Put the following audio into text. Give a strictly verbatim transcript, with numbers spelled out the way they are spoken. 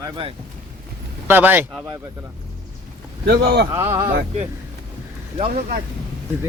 Bye bye. Bye. हा, bye bye, चला. चल बाबा. हा हा ओके, जाऊ काय.